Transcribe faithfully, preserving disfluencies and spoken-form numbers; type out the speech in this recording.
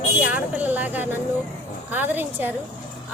ఆడపిల్లలాగా నన్ను ఆదరించారు.